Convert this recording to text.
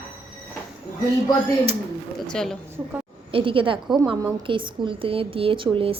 তো চলো। এদিকে দেখো মাম্মামকে স্কুল থেকে দিয়ে চলে।